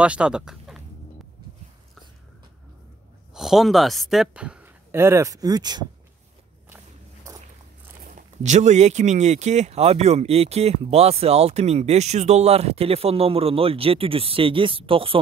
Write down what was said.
Баштадык. Honda Step RF3, жылы 2002, объем 2, баасы 6500 доллар, телефон номеру 0708 90.